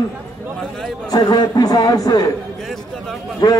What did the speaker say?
चक्रवर्ती साहब से जो।